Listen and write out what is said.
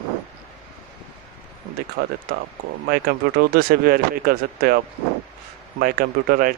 दिखा देता आपको। My computer उधर से भी वेरीफाई कर सकते हो आप। My computer right.